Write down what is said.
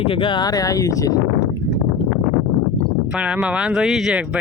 કે હારે આવી છે, પણ આમાં વાંધો એ છે કે.